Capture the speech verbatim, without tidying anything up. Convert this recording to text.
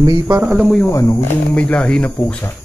May parang alam mo yung ano, yung may lahi na pusa.